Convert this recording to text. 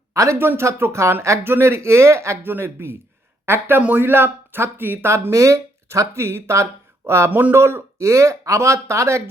আরেকজন ছাত্র খান, একজনের এ একজনের বি। একটা মহিলা ছাত্রী তার মেয়ে ছাত্রী তার মণ্ডল এ, আবার তার এক।